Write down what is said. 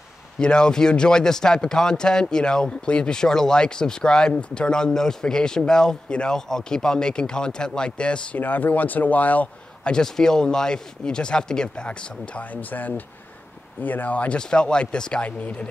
You know, if you enjoyed this type of content, you know, please be sure to like, subscribe, and turn on the notification bell. You know, I'll keep on making content like this. You know, every once in a while, I just feel in life, you just have to give back sometimes. And, you know, I just felt like this guy needed it.